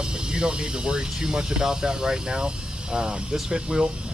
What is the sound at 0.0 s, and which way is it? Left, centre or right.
Speech, right.